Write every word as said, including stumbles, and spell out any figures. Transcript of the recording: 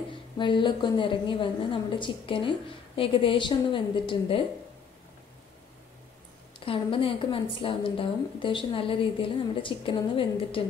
വെള്ളമൊക്കെ ഒന്ന് ഇറങ്ങി വന്ന് നമ്മുടെ ചിക്കന് ഏകദേശം ഒന്ന് വെന്തിട്ടുണ്ട്. കാണുമ്പോൾ നിങ്ങൾക്ക് മനസ്സിലാവുന്നുണ്ടാവും അത്യാവശ്യം നല്ല രീതിയിൽ നമ്മുടെ ചിക്കനൊന്ന് വെന്തിട്ടുണ്ട്.